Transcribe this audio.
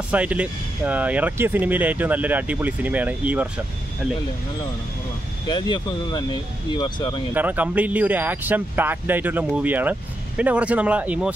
സൈറ്റിൽ ഇറക്കിയ സിനിമയിലെ ഏറ്റവും നല്ലൊരു അടിപൊളി സിനിമയാണ് ഈ വർഷം, അല്ലേ? അല്ലേ, നല്ലതാണ്, കൊള്ളാം. KGF തന്നെ ഈ വർഷം ഇറങ്ങി. കാരണം കംപ്ലീറ്റ്ലി ഒരു ആക്ഷൻ പാക്ഡ് ആയിട്ടുള്ള മൂവിയാണ്. പിന്നെ കുറച്ച് നമ്മളെ ഇമോഷണൽ.